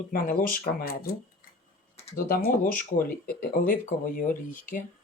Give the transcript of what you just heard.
Тут в мене ложка меду. Додамо ложку оливкової олійки.